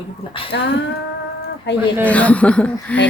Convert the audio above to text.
อยู่พุ่นน่ะ อ้าไผเฮ็ด เลยเนาะ ไผ